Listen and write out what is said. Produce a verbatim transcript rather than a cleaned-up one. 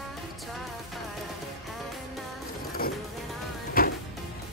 Tough, but I've had enough. I'm moving on.